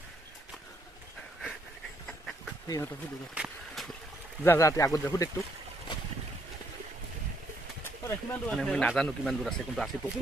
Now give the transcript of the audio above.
যা যা, তুই আগত যা, সুধ একটু। মানে মই নাজানো কিমান দূৰ আছে, কিন্তু আসি।